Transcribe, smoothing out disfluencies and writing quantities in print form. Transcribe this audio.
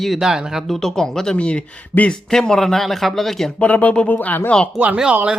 ยืดได้นะครับ ดูตัวกล่องก็จะมีบีสเทพมรณะนะครับ แล้วก็เขียนบบบบบอ่านไม่ออกกูอ่านไม่ออกอะไร